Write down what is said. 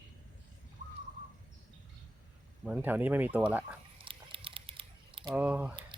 เหมือนแถวนี้ไม่มีตัวละ โอ้